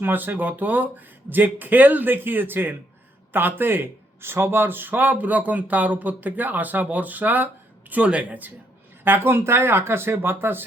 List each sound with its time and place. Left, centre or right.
0.0 s speech: right